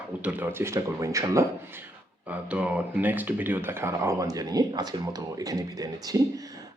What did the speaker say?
উত্তর দেওয়ার চেষ্টা করবো ইনশাল্লাহ। তো নেক্সট ভিডিও দেখার আহ্বান জানিয়ে আজকের মতো এখানে বিদায় নিচ্ছি।